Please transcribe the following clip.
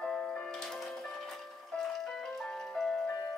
(no speech)